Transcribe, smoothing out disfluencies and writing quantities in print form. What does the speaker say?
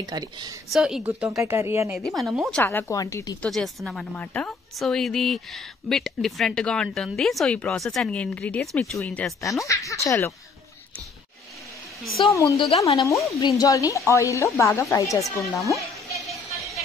Curry. So ఈ గుత్తొంకాయ curry అనేది మనము చాలా క్వాంటిటీతో చేస్తున్నాం అనమాట. సో ఇది బిట్ డిఫరెంట్గా ఉంటుంది. సో ఈ process and ingredients మీకు చూపించేస్తాను. చలో. సో ముందుగా మనము బ్రింజాల్ని ఆయిల్లో బాగా ఫ్రై చేసుకుందాము.